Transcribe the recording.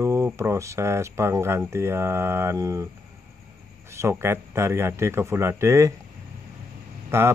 Proses penggantian soket dari HD ke Full HD. Tahap.